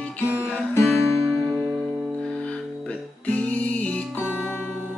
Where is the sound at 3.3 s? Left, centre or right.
Left.